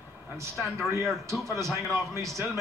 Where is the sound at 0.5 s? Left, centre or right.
Centre.